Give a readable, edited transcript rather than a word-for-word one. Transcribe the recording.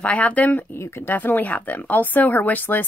If I have them, you can definitely have them. Also, her wish list